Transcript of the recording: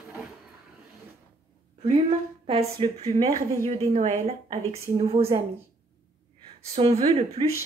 Plume passe le plus merveilleux des Noëls avec ses nouveaux amis. Son vœu le plus